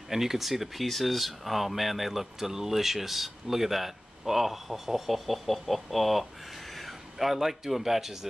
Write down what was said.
And you can see the pieces. Oh man, they look delicious. Look at that. Oh, I like doing batches this.